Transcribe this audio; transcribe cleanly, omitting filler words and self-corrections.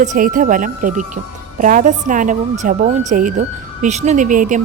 ചെയ്ത ഫലം ലഭിക്കും. പ്രാതസ്നാനവും ജപവും ചെയ്തു വിഷ്ണു നിവേദ്യം.